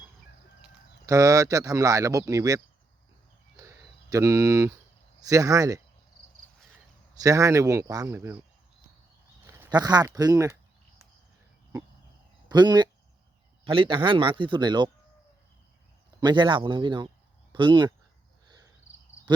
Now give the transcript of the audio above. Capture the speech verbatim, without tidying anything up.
เธอจะทำลายระบบนิเวศ จน เสียหายเลย เสียหายในวงกว้างเลยพี่น้อง ถ้าขาดผึ้งนะ ผึ้งเนี่ย ผลิตอาหารมากที่สุดในโลก ไม่ใช่เรานะพี่น้อง ผึ้งนะ